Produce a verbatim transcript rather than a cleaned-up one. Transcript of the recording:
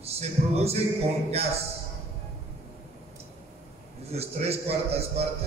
Se producen con gas. Eso es tres cuartas partes.